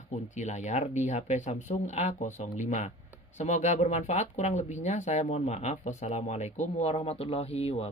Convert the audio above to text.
Kunci layar di HP Samsung A05. Semoga bermanfaat, kurang lebihnya saya mohon maaf. Wassalamualaikum warahmatullahi wabarakatuh.